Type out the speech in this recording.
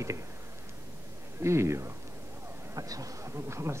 Io? Ma